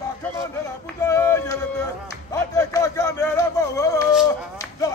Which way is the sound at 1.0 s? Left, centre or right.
Centre.